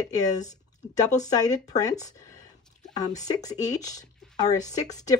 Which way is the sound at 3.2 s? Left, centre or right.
Centre.